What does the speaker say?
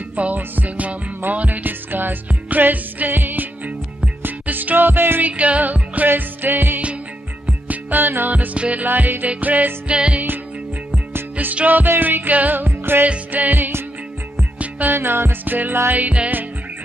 Forcing one more to disguise. Christine, the strawberry girl, Christine, banana split lady, Christine, the strawberry girl, Christine, banana split lady.